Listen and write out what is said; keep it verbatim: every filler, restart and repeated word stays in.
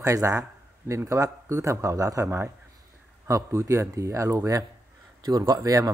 Khai giá nên các bác cứ tham khảo giá thoải mái, hợp túi tiền thì alo với em, chứ còn gọi với em mà.